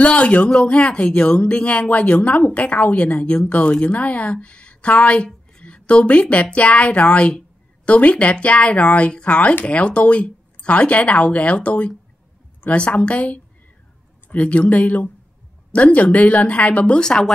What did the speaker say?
Lơ Dượng luôn ha. Thì Dượng đi ngang qua, Dượng nói một cái câu vậy nè, Dượng cười, Dượng nói thôi tôi biết đẹp trai rồi, tôi biết đẹp trai rồi, khỏi ghẹo tôi, khỏi chải đầu ghẹo tôi. Rồi xong cái rồi Dượng đi luôn. Đến chừng đi lên hai ba bước sau quay.